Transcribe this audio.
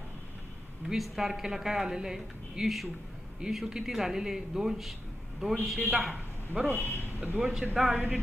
20 तारखेला काय आलेलं आहे? इशू. इशू किती झालेले आहे? 210, बरोबर. तर 210 युनिट.